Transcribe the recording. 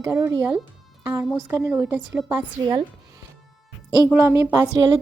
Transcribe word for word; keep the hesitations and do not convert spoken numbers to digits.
এগারো রিয়াল, আর মুস্কানের ওইটা ছিল পাঁচ রিয়াল। এগুলো আমি পাঁচ রিয়ালে।